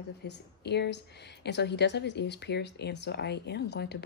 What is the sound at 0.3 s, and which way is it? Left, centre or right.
A woman's voice, left.